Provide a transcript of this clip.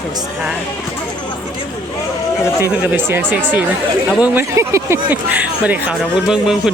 ศึกษา ปกติเพิ่นก็เป็นเสียงเซ็กซี่นะ เอาเบิ่งไหม บ่ได้ข่าวดอกเบิ่งเบิ่งเพิ่น.